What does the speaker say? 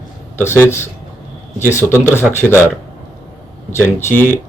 तसेच जे स्वतंत्र साक्षीदार ज्यांची